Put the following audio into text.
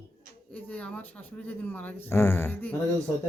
এই যে আমার শাশুড়ি যেদিন মারা গেছে হ্যাঁ। সেদিন। মারা গেছে 6।